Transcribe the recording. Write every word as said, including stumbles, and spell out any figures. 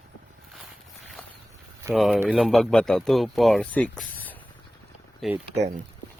So, ilang bag ba to? two, four, six, eight, ten.